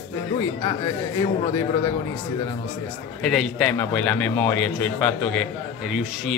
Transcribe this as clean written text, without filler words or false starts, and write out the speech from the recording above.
Lui è uno dei protagonisti della nostra storia. Ed è il tema poi la memoria, cioè il fatto che riuscire